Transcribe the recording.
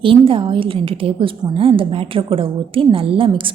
இந்த oil 2 table ஸ்பூனை அந்த பேட்டர் கூட ஊற்றி நல்லா மிக்ஸ்.